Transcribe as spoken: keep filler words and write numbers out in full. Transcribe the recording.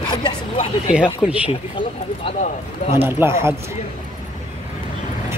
فيها كل شيء. وأنا نلاحظ.